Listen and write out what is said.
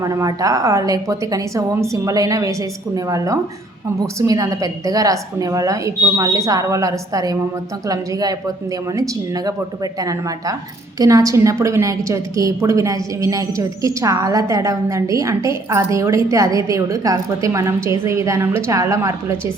అనమాట. లేకపోతే కనీసం ఓం సింబల్ అయినా వేసేసుకునే వాళ్ళం, బుక్స్ మీద అంత పెద్దగా రాసుకునే వాళ్ళం. ఇప్పుడు మళ్ళీ సార్ వాళ్ళు అరుస్తారేమో, మొత్తం క్లమ్జీగా అయిపోతుందేమో అని చిన్నగా బొట్టు పెట్టాను అనమాట. నా చిన్నప్పుడు వినాయక చవితికి ఇప్పుడు వినాయక చవితికి చాలా తేడా ఉందండి. అంటే ఆ దేవుడైతే అదే దేవుడు, కాకపోతే మనం చేసే విధానంలో చాలా మార్పులు వచ్చేసాయి.